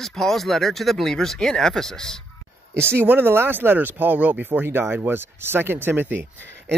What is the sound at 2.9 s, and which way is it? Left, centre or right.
Speech, right.